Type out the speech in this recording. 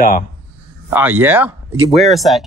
Oh, yeah? Where is that?